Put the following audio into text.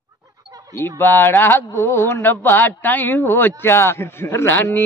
ई बड़ा गुण बाटई हो चा रानी।